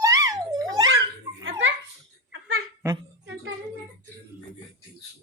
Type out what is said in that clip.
ಅಪ್ಪ, ಅಪ್ಪ. ಹ್ಮ್.